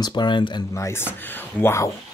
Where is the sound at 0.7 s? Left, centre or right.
Left.